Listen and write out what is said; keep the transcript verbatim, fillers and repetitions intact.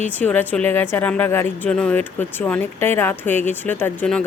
দিয়েছি, ওরা চলে গেছে আর আমরা গাড়ির জন্য ওয়েট করছি। অনেকটাই রাত হয়ে গেছিলো, তার জন্য।